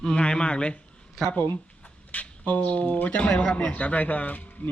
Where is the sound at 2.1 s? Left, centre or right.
Left.